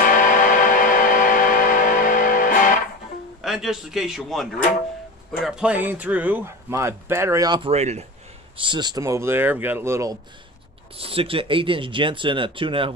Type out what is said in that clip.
And just in case you're wondering, we are playing through my battery-operated system over there. We've got a little 8-inch Jensen, a 2.5